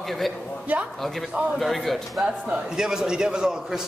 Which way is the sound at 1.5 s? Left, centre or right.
Centre.